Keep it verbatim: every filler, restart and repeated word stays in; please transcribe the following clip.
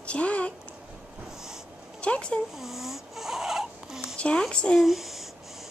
Jack. Jackson. Jackson.